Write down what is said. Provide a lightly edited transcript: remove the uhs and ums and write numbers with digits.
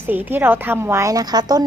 สีที่เราทำไว้นะคะ ต้น